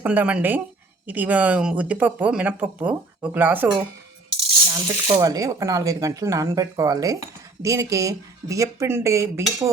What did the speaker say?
కుందామండి. ఇది ఉద్దిపప్పు, మినప్పప్పు ఒక గ్లాసు నానబెట్టుకోవాలి. ఒక 4-5 గంటలు నానబెట్టుకోవాలి. దీనికి బియ్యపిండి, బియ్యపు.